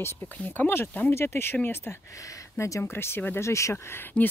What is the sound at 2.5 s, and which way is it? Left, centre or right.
Speech, left.